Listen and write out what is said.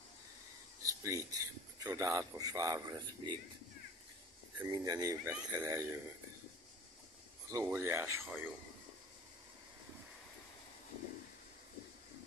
Split, a csodálatos város Split. De minden évben egyszer eljövök. Az óriás hajó.